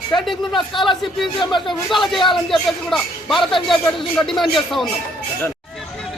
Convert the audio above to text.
Pending ఉన్న scholarship fee reimbursement విడుదల చేయాలని చెప్పేసి కూడా భారత విద్యా ఫెడరేషన్ డిమాండ్ చేస్తా ఉన్నాం.